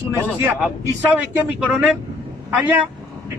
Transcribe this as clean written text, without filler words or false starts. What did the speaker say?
Su necesidad. ¿Y sabe qué, mi coronel? Allá.